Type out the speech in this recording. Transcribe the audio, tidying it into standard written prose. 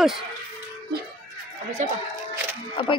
Apa siapa? Apa?